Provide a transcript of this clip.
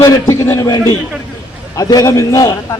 രക്ഷിക്കുന്നതിന് വേണ്ടി അദ്ദേഹം ഇന്ന്.